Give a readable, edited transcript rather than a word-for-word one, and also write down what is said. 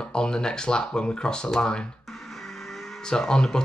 On the next lap when we cross the line. So on the